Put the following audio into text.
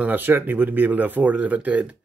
And I certainly wouldn't be able to afford it if I did.